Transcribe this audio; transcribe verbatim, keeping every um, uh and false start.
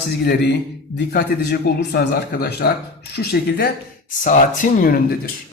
Çizgileri dikkat edecek olursanız arkadaşlar şu şekilde saatin yönündedir.